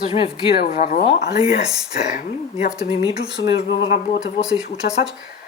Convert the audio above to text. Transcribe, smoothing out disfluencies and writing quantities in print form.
Coś mnie w girę użarło, ale jestem. Ja w tym imidżu w sumie już by można było te włosy iść uczesać.